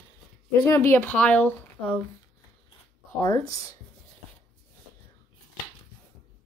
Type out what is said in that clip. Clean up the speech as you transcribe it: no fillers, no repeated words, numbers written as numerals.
There's going to be a pile of cards.